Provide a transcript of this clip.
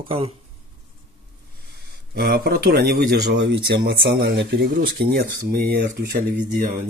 Аппаратура не выдержала, видите, эмоциональной перегрузки. Нет, мы отключали видео.